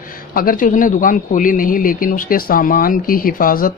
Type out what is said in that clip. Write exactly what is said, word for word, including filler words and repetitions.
अगरचे उसने दुकान खोली नहीं, लेकिन उसके सामान की हिफाजत।